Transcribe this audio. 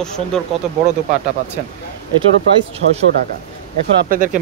সুন্দর কত বড় দোপাট্টা পাচ্ছেন। এটারও প্রাইস 600 টাকা। এখন আপনাদেরকে